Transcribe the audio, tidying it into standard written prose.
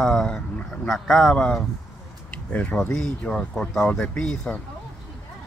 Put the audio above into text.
Una cava, el rodillo, el cortador de pizza.